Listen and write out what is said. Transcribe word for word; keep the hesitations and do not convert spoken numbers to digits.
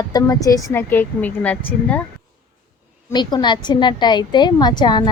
అత్తమ్మ చేసిన కేక్ మీకు నచ్చిందా? మీకు నచ్చినట్టయితే మా ఛానల్.